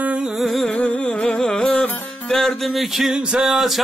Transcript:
Derdimi kimseye açamam.